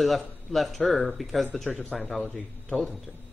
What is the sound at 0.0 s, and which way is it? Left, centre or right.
Speech, centre.